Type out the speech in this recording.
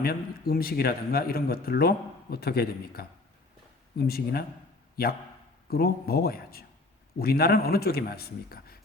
음식이라든가 이런 것들로 어떻게 해야 됩니까? 음식이나 약으로 먹어야죠. 우리나라는 어느 쪽이 많습니까?